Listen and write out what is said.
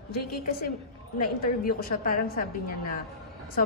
JK kasi na-interview ko siya, parang sabi niya na.